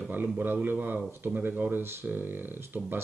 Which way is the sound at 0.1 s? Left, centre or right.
Right.